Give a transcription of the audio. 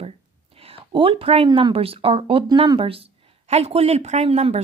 All prime numbers are odd numbers. هل كل ال prime numbers؟